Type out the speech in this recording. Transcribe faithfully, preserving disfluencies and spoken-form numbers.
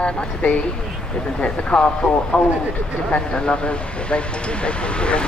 Uh, not to be, isn't it? The car for old Defender lovers that they can they can.